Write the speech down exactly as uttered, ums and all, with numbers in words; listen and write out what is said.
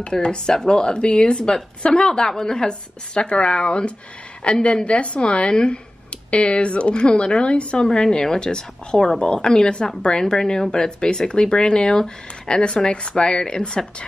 Through several of these, but somehow that one has stuck around. And then this one is literally still brand new, which is horrible. I mean, it's not brand brand new, but it's basically brand new. And this one expired in September.